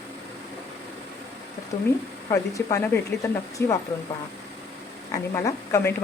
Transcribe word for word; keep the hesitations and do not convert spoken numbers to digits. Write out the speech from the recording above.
तर तुम्ही हळदीची पानं भेटली तर नक्की वापरून पहा आणि मला कमेंट.